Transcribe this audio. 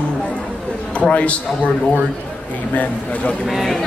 Christ our Lord. Amen. Amen.